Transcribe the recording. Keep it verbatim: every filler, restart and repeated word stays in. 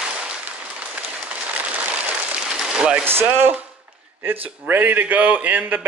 Like so. It's ready to go in the